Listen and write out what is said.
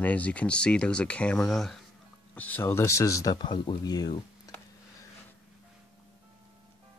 As you can see, there's a camera. So this is the part review.